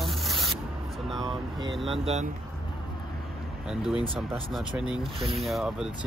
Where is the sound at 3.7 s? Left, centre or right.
Centre.